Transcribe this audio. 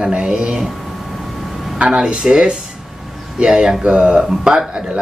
Mengenai analisis ya, yang keempat adalah.